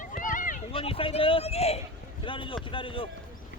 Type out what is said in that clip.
공건이 사이드. 기다려줘, 기다려줘.